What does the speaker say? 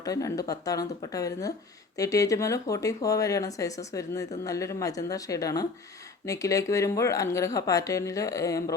210 ദുപ്പട്ട വരുന്നത്. 38 മുതൽ 44 വരെയാണ് സൈസസ് വരുന്നത്. ഇത് നല്ലൊരു മജന്ത ഷെയ്ഡാണ്. നെക്കിലേക്ക് വരുമ്പോൾ അൻഗ്രഹ പാറ്റേണിൽ.